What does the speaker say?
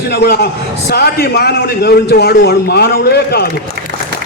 కూడా సాటి మానవుని గౌరవించేవాడు వాడు మానవుడే కాదు.